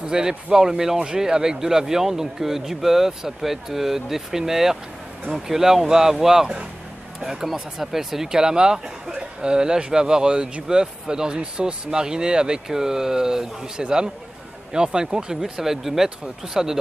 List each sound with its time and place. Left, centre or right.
0.0 s speech: centre